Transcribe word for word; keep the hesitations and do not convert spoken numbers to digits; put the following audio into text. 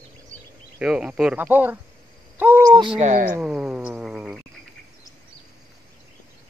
Yuk, mabur. Mabur. Cus kae.